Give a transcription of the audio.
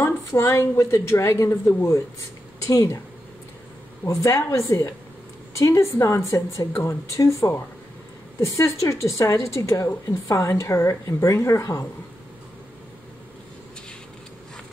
Flying with the dragon of the woods, Tina. Well, that was it. Tina's nonsense had gone too far. The sisters decided to go and find her and bring her home.